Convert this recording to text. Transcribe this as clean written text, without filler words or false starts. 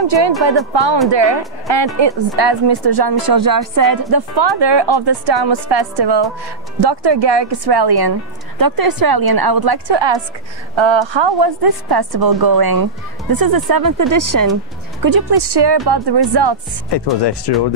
I'm joined by the founder and, as Mr. Jean-Michel Jarre said, the father of the Starmus Festival, Dr. Garik Israelian. Dr. Israelian, I would like to ask, how was this festival going? This is the 7th edition. Could you please share about the results? It was extraordinary.